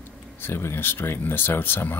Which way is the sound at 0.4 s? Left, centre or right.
Left.